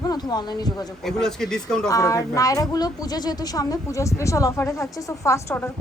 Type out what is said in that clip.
অথবা অনলাইনে যোগাযোগ করবেন। এগুলো আজকে ডিসকাউন্ট অফারে আর থাকবে। নায়রাগুলো পূজা যেহেতু সামনে, পূজা স্পেশাল অফারে থাকছে, so first order.